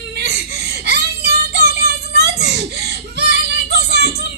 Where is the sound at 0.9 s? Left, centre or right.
Right.